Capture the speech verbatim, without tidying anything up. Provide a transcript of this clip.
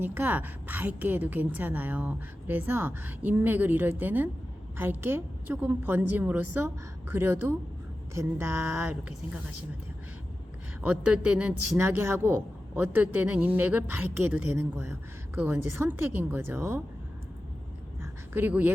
니까 밝게 해도 괜찮아요. 그래서 잎맥을 이럴 때는 밝게 조금 번짐으로써 그려도 된다, 이렇게 생각하시면 돼요. 어떨 때는 진하게 하고 어떨 때는 잎맥을 밝게 해도 되는 거예요. 그건 이제 선택인 거죠. 그리고 얘.